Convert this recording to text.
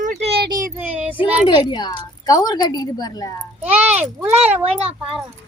Cement வேடியா? Cover கட்டிக்கிட்டு பாருல. ஏய், உள்ளார ஒழுங்கா பாரு.